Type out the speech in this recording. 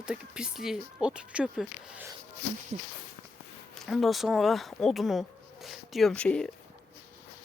Pisliği, ot çöpü. Ondan sonra odunu diyorum şeyi.